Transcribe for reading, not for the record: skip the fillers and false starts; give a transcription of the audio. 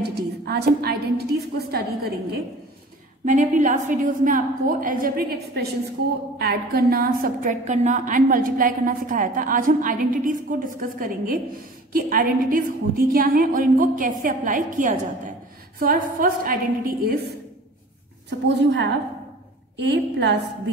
Identities. आज हम identities को स्टडी करेंगे। मैंने अपनी लास्ट वीडियोस में आपको एल्जेब्रिक एक्सप्रेशंस को ऐड करना, सब्ट्रैक्ट करना एंड मल्टीप्लाई करना सिखाया था। आज हम आइडेंटिटीज को डिस्कस करेंगे कि आइडेंटिटीज होती क्या हैं और इनको कैसे अप्लाई किया जाता है। So our first identity is, suppose you have a plus b।